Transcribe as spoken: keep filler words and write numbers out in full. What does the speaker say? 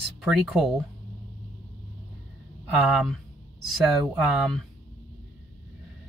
Pretty cool. Um, so, um,